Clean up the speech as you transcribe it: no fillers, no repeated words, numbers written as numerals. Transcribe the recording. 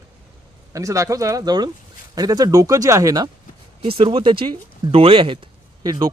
आणि असं दाखव जरा जवळून. आणि त्याचं डोकं जे आहे ना, हे सर्व त्याचे डोळे आहेत. हे डोकं.